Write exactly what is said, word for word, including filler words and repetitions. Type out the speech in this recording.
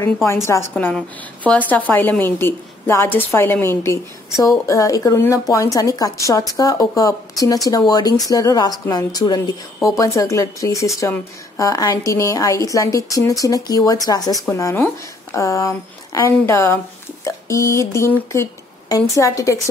Points రాసుకున్నాను. First ఆ phylum ఏంటి, లార్జెస్ట్ ఫైలం ఏంటి. సో ఇక్కడ ఉన్న పాయింట్స్ అన్ని కట్ షార్ట్స్గా ఒక చిన్న చిన్న వర్డింగ్స్లో రాసుకున్నాను చూడండి. Open circulatory system, antennae, eye, ఇట్లాంటి చిన్న చిన్న కీవర్డ్స్ రాసేసుకున్నాను. అండ్ ఈ దీనికి ఎన్సీఈఆర్టీ టెక్స్ట్.